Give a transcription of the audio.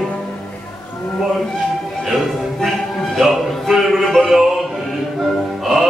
Мальчик первый, вы влюбленный.